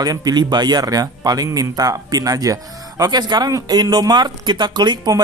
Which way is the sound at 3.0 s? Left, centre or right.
Right.